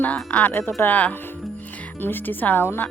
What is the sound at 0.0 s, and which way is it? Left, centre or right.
A woman's voice, left.